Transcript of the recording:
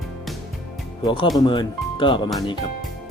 หัวข้อประเมินก็ประมาณนี้ครับ